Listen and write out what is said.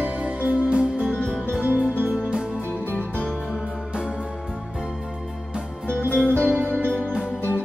(no speech)